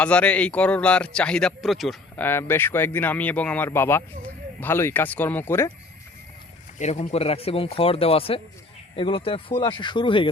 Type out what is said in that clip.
বাজারে এই করলার চাহিদা প্রচুর। বেশ কয়েকদিন আমি এবং আমার বাবা ভালোই কাজকর্ম করে এরকম করে রাখছে এবং খড় দেওয়া আছে, এগুলোতে ফুল আসা শুরু হয়ে গেছে।